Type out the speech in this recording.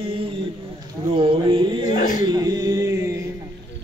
रोई।